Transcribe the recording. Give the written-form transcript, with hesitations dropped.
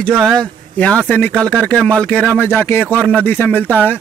जो है यहाँ से निकल करके मलकेरा में जाके एक और नदी से मिलता है।